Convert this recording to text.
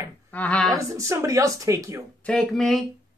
Uh-huh. Why doesn't somebody else take you? Take me?